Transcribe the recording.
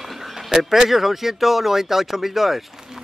El precio son 198.000 dólares.